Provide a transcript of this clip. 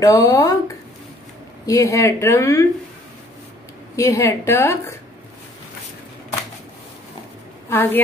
Dog, ये है drum, ये है डक। आगे।